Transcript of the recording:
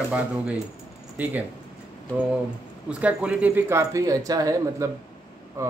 बात हो गई, ठीक है। तो उसका क्वालिटी भी काफ़ी अच्छा है, मतलब।